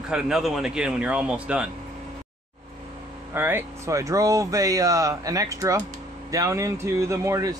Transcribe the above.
Cut another one again when you're almost done. Alright, so I drove an extra down into the mortise.